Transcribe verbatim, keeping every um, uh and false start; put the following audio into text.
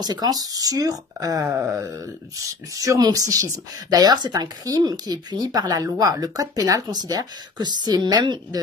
Conséquences sur, euh, sur mon psychisme. D'ailleurs, c'est un crime qui est puni par la loi. Le code pénal considère que c'est même